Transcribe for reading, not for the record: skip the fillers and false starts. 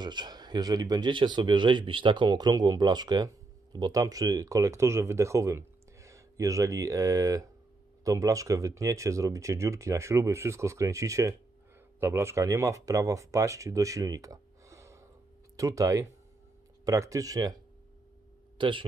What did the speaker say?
Rzecz. Jeżeli będziecie sobie rzeźbić taką okrągłą blaszkę, bo tam przy kolektorze wydechowym, jeżeli tą blaszkę wytniecie, zrobicie dziurki na śruby, wszystko skręcicie, ta blaszka nie ma prawa wpaść do silnika. Tutaj praktycznie też